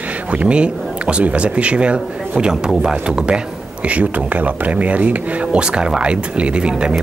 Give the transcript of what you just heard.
Hogy mi az ő vezetésével hogyan próbáltuk be, és jutunk el a premierig Oscar Wilde Lady Windermere.